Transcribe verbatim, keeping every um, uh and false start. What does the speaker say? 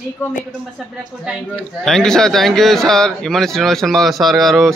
మీకు మీ కుటుంబ సభ్యులకు thank you. Thank you sir, thank you sir. Emani Srinivas Sharma sir గారు.